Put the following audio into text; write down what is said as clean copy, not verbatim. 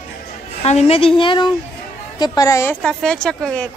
A mí me dijeron que para esta fecha,